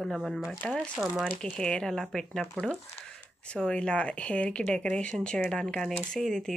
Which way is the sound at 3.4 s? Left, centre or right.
Left.